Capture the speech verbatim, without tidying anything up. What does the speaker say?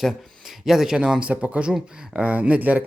Я, звичайно, вам все покажу. Е, Не для